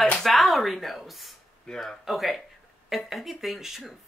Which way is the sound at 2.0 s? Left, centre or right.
Centre.